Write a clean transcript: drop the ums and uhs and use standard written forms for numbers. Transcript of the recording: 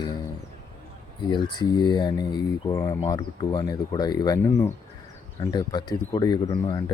LCA అని, ఈ mark 2 అనేది కూడా ఇవన్నీ అంటే ప్రతిది కూడా ఇక్కడ అంటే.